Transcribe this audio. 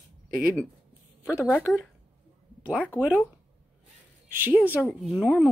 For the record, Black Widow, she is a normal.